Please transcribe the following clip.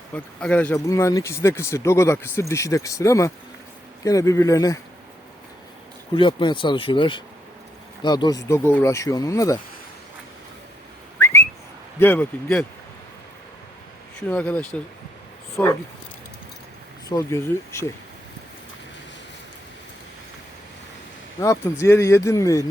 Bak arkadaşlar, bunların ikisi de kısır. Dogo da kısır, dişi de kısır ama gene birbirlerine kur yapmaya çalışıyorlar. Daha doğrusu Dogo uğraşıyor onunla da. Gel bakayım, gel. Şunu arkadaşlar, sol gözü şey. Ne yaptın? Ciğeri yedin mi?